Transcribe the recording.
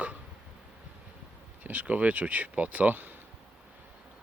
Ciężko wyczuć po co.